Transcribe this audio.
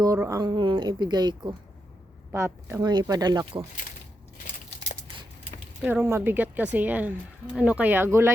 Siguro ang ibigay ko. Ang ipadala ko. Pero mabigat kasi yan. Ano kaya? Gulay.